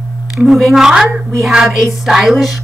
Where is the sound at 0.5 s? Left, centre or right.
Centre.